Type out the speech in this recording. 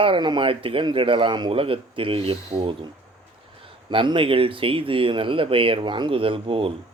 உதாரணமாய் திகழ்ந்திடலாம் உலகத்தில் எப்போதும். நன்மைகள் செய்து நல்ல பெயர் வாங்குதல் போல்.